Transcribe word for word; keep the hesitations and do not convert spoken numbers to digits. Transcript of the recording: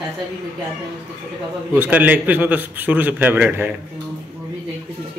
चाचा भी लेके आते हैं, उसके छोटे पापा भी। उसका लेग पीस में तो शुरू से फेवरेट है। तो वो भी लेग पीस।